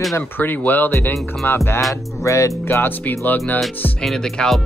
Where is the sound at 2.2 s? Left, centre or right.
Left.